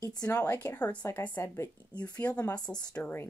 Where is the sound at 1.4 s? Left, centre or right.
Left.